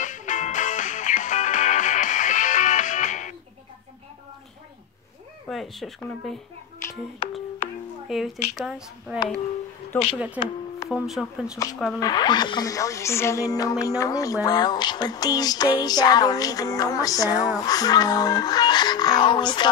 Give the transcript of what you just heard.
Right, so it's gonna be here it is, guys. Right, don't forget to thumbs up and subscribe and leave a comment. You really know me well, but these days I don't even know myself. No, I always thought.